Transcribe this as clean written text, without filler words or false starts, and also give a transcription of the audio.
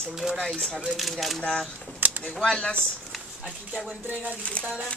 Señora Isabel Miranda de Wallace. Aquí te hago entrega, diputada.